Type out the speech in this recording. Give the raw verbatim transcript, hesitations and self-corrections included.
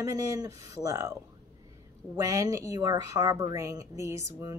Feminine flow when you are harboring these wounded.